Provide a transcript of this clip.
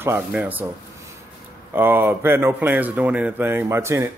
O'clock now, so had no plans of doing anything. My tenant